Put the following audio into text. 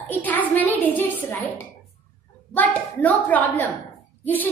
It has many digits, right? But no problem. You should